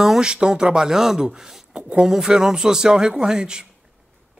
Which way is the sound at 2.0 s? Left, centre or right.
Centre.